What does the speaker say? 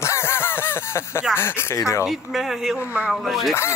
Ja, ik ga niet meer helemaal.